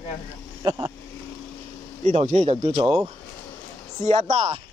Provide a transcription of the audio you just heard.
呢台車就叫做 Siata。